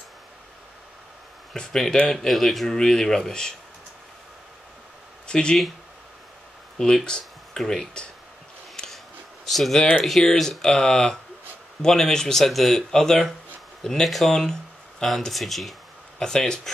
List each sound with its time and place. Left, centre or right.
1.5 s speech: centre
5.2 s speech: centre
6.8 s speech: centre
8.7 s a sound: centre
9.5 s speech: centre
14.3 s a sound: centre
15.0 s speech: centre
16.2 s speech: centre